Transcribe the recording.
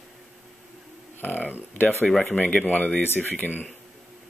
Definitely recommend getting one of these if you can.